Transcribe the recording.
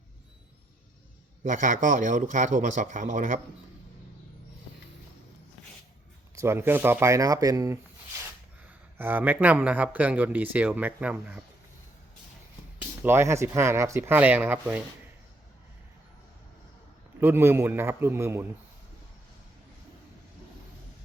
ราคาก็เดี๋ยวลูกค้าโทรมาสอบถามเอานะครับ ส่วนเครื่องต่อไปนะครับเป็น แมกนัมนะครับ เครื่องยนต์ดีเซลแมกนัมนะครับ155นะครับ15แรงนะครับตัวนี้ รุ่นมือหมุนนะครับ รุ่นมือหมุน